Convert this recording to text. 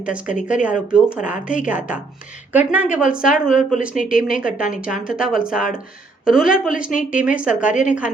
તસ્કરી કરી આરોપીઓ ફરાર થઈ ગયા હતા. ઘટના અંગે વલસાડ રૂરલ પોલીસની ટીમને ઘટનાની જાણ થતાં વલસાડ રૂરલ પોલીસની ટીમે સરકારી અને ખાનગી